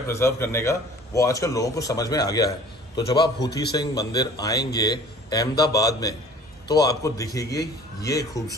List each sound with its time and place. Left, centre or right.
0.1 s a man's voice: centre